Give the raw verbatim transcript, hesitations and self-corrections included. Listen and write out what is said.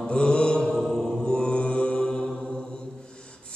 The whole world.